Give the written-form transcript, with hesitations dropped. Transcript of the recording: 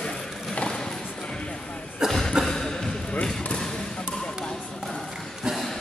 What?